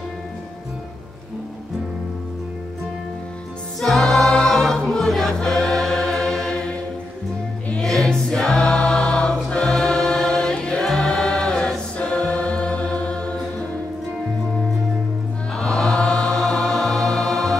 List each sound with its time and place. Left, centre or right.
3.8 s choir: centre
7.8 s choir: centre
15.5 s choir: centre